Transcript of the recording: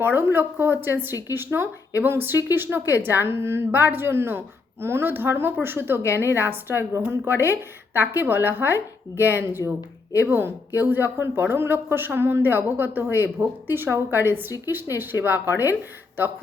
পরম লক্ষ্য হচ্ছেন শ্রীকৃষ্ণ এবং শ্রীকৃষ্ণকে জানবার জন্য মনোধর্মপ্রসূত জ্ঞানের আশ্রয় গ্রহণ করে, তাকে বলা হয় জ্ঞানযোগ। এবং কেউ যখন পরম লক্ষ্য সম্বন্ধে অবগত হয়ে ভক্তি সহকারে শ্রীকৃষ্ণের সেবা করেন, তখন।